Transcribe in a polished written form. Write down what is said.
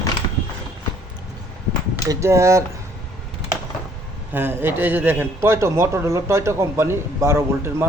এটার হ্যাঁ, এটা এই যে দেখেন টয়োটা মোটর হলো টয়োটা কোম্পানি, 12 ভোল্টের মাল।